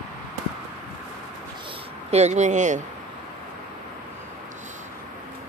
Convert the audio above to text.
Here, give me your hand.